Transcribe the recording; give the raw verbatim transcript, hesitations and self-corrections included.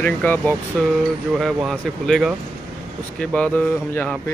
का बॉक्स जो है वहाँ से खुलेगा। उसके बाद हम यहाँ पे।